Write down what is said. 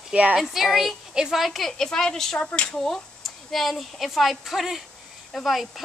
Yeah. In theory, if I had a sharper tool, then if I put it, if I